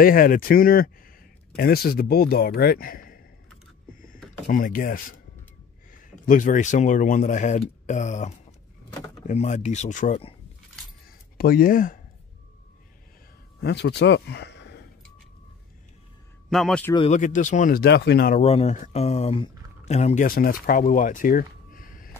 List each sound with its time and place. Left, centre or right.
0.0 s speech: left
4.5 s speech: left
11.3 s speech: left
13.6 s speech: left
16.4 s a man's voice: centre
16.9 s speech: left
18.4 s speech: left